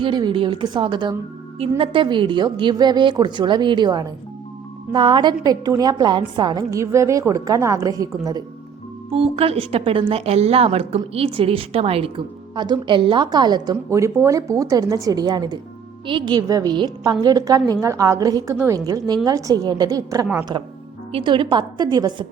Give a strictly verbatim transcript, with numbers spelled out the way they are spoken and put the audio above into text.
പുതിയൊരു വീഡിയോയിലേക്ക് സ്വാഗതം. ഇന്നത്തെ വീഡിയോ ഗിവ് എവേയെ കുറിച്ചുള്ള വീഡിയോ ആണ്. നാടൻ പെറ്റൂണിയ പ്ലാന്റ്സ് ആണ് ഗിവ് എവേ കൊടുക്കാൻ ആഗ്രഹിക്കുന്നത്. പൂക്കൾ ഇഷ്ടപ്പെടുന്ന എല്ലാവർക്കും ഈ ചെടി ഇഷ്ടമായിരിക്കും. അതും എല്ലാ കാലത്തും ഒരുപോലെ പൂ തരുന്ന ചെടിയാണിത്. ഈ ഗിവ് എവേയിൽ പങ്കെടുക്കാൻ നിങ്ങൾ ആഗ്രഹിക്കുന്നുവെങ്കിൽ നിങ്ങൾ ചെയ്യേണ്ടത് ഇത്രമാത്രം. ഇതൊരു പത്ത് ദിവസത്തെ.